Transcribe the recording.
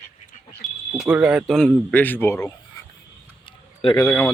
পুকুরের আয়তন বেশ বড়। দেখা যাক। আমাদের।